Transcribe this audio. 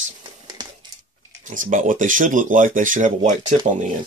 It's about what they should look like. They should have a white tip on the end.